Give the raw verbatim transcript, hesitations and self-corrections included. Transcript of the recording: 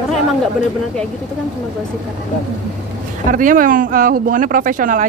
Karena emang nggak benar-benar kayak gitu, itu kan cuma gosip katanya. Artinya memang uh, hubungannya profesional aja.